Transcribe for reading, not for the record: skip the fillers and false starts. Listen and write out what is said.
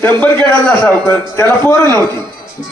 100 खेड्याचा सावकार, त्याला पोरं नव्हती.